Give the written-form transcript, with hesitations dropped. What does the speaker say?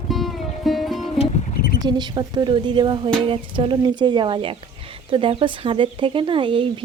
জিনিসপত্র রোদি দেওয়া হয়ে গেছে, চলো নিচে যাওয়া যাক। তো দেখো ছাদের থেকে না এই।